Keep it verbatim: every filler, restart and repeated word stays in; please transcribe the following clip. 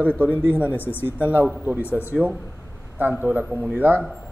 Territorio indígena necesitan la autorización tanto de la comunidad.